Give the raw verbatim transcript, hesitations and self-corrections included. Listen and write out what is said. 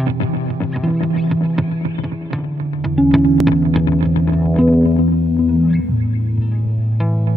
(no speech)